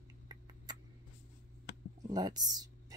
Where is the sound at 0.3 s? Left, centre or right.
Centre.